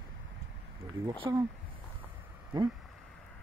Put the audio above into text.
On va aller voir ça. Hein. Hein?